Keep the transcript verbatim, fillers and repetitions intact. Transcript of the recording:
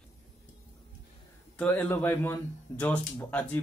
ତ ଏଲୋ ଭାଇ ମନ, ଜଷ୍ଟ ଆଜି।